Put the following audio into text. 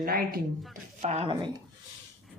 Uniting the family.